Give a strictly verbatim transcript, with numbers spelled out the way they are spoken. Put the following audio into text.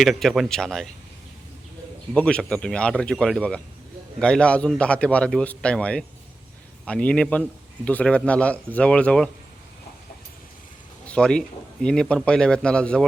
Structure पण छान आहे. बघू शकता तुम्ही, अडरची क्वालिटी बघा. गाईला अजून दहा ते बारा दिवस टाईम आहे आणि हिने पण दुसऱ्या वेतनाला जवळजवळ, सॉरी, हिने पण पहिल्या वेतनाला जवळ.